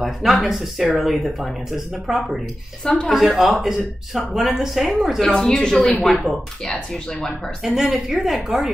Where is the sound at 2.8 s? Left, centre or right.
Centre.